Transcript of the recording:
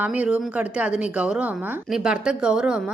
ఆమె రూమ్ కడితే అది నీ గౌరవమా? నీ భర్తకు గౌరవమా?